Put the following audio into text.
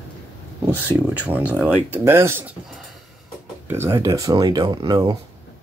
We'll see which ones I like the best, because I definitely don't know.